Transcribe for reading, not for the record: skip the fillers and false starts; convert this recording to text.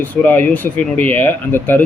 சூரா யூசுஃபினுடைய அந்த.